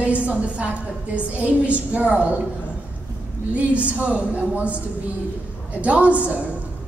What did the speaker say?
Based on the fact that this Amish girl leaves home and wants to be a dancer.